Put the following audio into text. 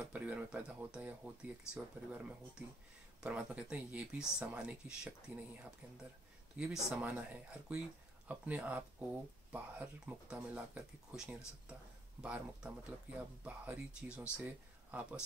परिवार में पैदा होता है या होती है, किसी और परिवार में होती। परमात्मा कहते हैं ये भी समाने की शक्ति नहीं है आपके अंदर, तो ये भी समाना है। हर कोई अपने आप को बाहर मुक्ता में ला करके खुश नहीं रह सकता। बाहर मुक्ता मतलब कि आप बाहरी चीज़ों से आप।